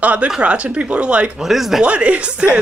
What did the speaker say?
On the crotch, and people are like, What is that? What is this?